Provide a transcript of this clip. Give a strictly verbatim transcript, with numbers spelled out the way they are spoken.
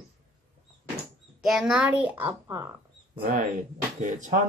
개나리 아파. Right. Okay. 천.